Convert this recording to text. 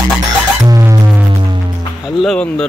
Hello বন্ধুরা।